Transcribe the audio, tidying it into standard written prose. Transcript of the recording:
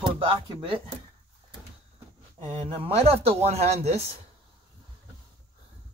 Pull it back a bit. And I might have to one-hand this.